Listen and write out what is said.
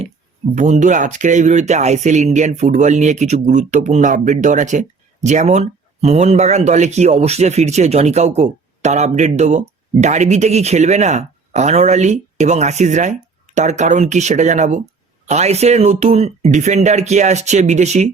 বন্ধুরা, আজকের এই ভিডিওতে ISL Indian football নিয়ে কিছু গুরুত্বপূর্ণ আপডেট দেওয়ার আছে। যেমন মোহনবাগান দলে কি অবশেষে ফিরছে জনি কাউকো, তার আপডেট দেবো। ডার্বিতে কি খেলবে না আনোয়ার আলী এবং আশিস রায়, তার কারণ কি সেটা জানাবো। আইএসএল নতুন ডিফেন্ডার কে আসছে বিদেশি,